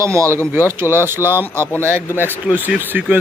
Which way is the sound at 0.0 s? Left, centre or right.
Right.